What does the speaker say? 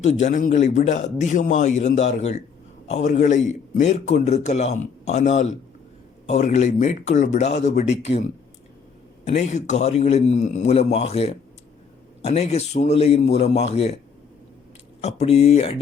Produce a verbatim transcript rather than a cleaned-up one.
ஜனங்களை விட அதிகமாக இருந்தார்கள். அவர்களை மேற்கொண்டிருக்கலாம். ஆனால் அவர்களை மேற்கொள்ள விடாதபடிக்கு அநேக காரியங்களின் மூலமாக, அநேக சூழ்நிலையின் மூலமாக அப்படியே.